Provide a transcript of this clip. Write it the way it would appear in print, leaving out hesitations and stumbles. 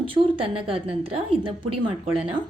ಚೂರು ತಣ್ಣಗಾದ ನಂತರ ಇದನ್ನ ಪುಡಿ ಮಾಡ್ಕೊಳ್ಳೋಣ.